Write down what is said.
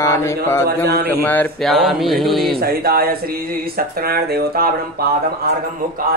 पाद्यं समर्पयामि। सहिताय श्री सत्यनारायण देवताभ्यं पादम आर्घं मुख।